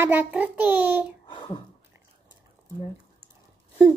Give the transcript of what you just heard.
Ada kerti. Ne.